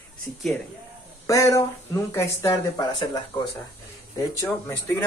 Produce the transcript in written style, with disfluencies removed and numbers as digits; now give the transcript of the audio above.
Si quieren. Pero nunca es tarde para hacer las cosas. De hecho, me estoy